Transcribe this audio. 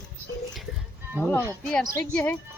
હાલો, હવે તૈયાર થઈ ગયા હે.